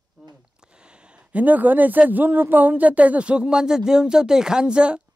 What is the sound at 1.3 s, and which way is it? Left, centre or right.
Speech, right.